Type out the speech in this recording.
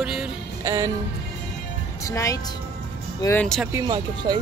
Dude, and tonight we're in Tempe Marketplace.